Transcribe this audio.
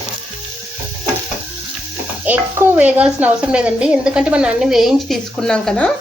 ఎక్కువ వేగాల్సిన అవసరం లేదండి, ఎందుకంటే మనం అన్ని వేయించి తీసుకున్నాం కదా.